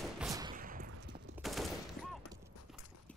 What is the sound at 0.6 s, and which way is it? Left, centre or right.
Fusillade, right.